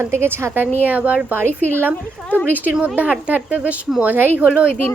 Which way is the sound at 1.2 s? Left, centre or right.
Right.